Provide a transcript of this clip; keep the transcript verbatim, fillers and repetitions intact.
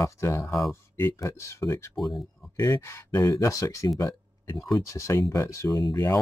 To have eight bits for the exponent. Okay, now this sixteen bit includes the sign bit, so in reality